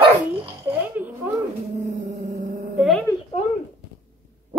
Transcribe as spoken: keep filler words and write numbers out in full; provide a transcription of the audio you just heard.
Dreh dich um. Dreh dich um.